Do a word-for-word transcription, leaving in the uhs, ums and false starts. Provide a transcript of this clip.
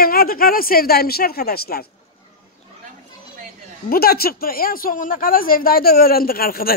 Adı Kara Sevda'ymış arkadaşlar. Bu da çıktı. En sonunda Kara Sevda'yı da öğrendik arkadaşlar.